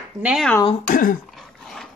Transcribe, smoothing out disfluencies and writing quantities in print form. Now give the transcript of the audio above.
Now,